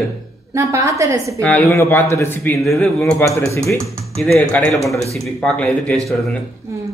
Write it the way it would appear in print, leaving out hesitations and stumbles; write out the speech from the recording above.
நான் பார்த்த ரெசிபி. இவங்க பார்த்த ரெசிபி இந்த இது, இவங்க பார்த்த ரெசிபி இது, கடையில் பண்ணுற ரெசிபி. பார்க்கலாம் எது டேஸ்ட் வருதுன்னு.